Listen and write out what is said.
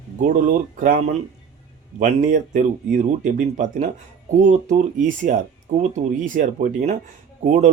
கூடலூர் கிராமன் வன்னியர் தெரு. இது ரூட் எப்படின்னு பார்த்தீங்கன்னா கூவத்தூர் ஈசிஆர் போயிட்டீங்கன்னா.